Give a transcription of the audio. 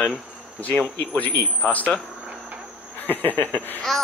你今天 eat, what'd you eat? Pasta?